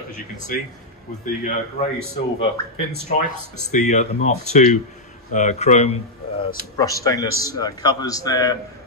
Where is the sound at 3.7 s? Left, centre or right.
Left.